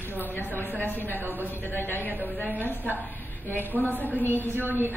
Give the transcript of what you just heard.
今日は皆さんお忙しい中お越しいただいてありがとうございました。この作品非常に